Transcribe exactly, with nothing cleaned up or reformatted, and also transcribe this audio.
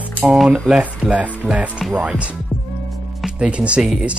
On, left, left, left, right. There you can see it's